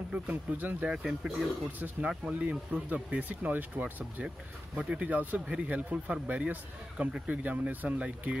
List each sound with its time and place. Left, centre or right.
0.1 s speech: right
0.8 s speech: centre
1.8 s speech: right